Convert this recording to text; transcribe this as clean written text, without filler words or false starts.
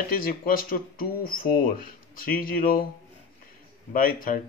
That is equals to 2430 by 30.